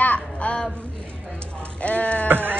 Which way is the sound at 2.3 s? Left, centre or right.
Right.